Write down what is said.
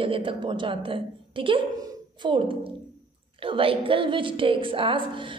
जगह तक पहुंचाता है, ठीक है। Fourth, vehicle which takes us.